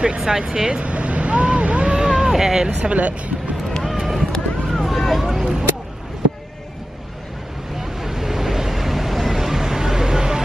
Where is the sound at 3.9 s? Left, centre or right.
Centre.